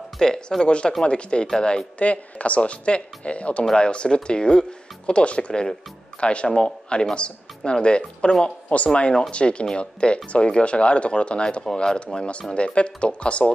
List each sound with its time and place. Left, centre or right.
0.2 s speech: centre
0.7 s speech: left
2.0 s speech: left
3.7 s speech: left
5.5 s speech: left
6.2 s speech: left
8.6 s speech: left
12.5 s speech: left